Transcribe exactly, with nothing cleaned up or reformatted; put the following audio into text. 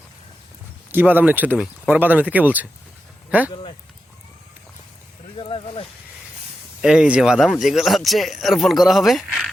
কি বাদাম নিচ্ছ তুমি? আমার বাদাম নিতে কে বলছে? হ্যাঁ, এই যে বাদাম যেগুলো হচ্ছে রোপণ করা হবে।